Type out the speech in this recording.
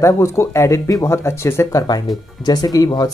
है वो उसको एडिट भी बहुत अच्छे से कर पाएंगे। जैसे कि बहुत।